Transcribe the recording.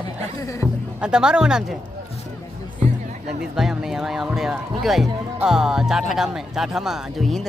અને તમારું શું નામ છે? જગદીશભાઈ. અમને આપણે શું કહેવાય, ચાઠા ગામમાં, ચાઠામાં જો હિન્દ.